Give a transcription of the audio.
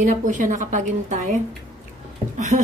Hindi na po siya nakapaghintay.